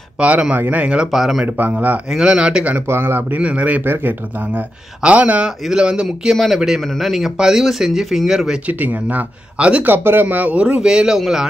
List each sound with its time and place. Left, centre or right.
0.2 s speech: right
1.1 s a man's voice: centre
1.4 s speech: right
2.0 s speech: centre
2.9 s speech: right
3.3 s speech: right
3.8 s speech: right
5.0 s speech: right
5.7 s speech: centre
6.3 s a man's voice: centre
8.6 s speech: right
9.6 s speech: right
9.8 s speech: right
10.2 s a man's voice: right; by 11.4 s centre